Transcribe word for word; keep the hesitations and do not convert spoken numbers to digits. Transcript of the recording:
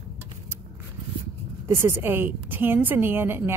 This is a Tanzanian